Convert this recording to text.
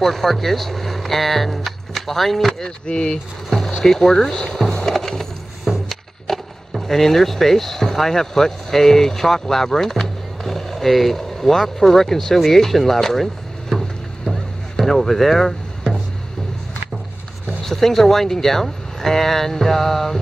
Park is, and behind me is the skateboarders, and in their space I have put a chalk labyrinth, a walk for reconciliation labyrinth, and over there. So things are winding down, and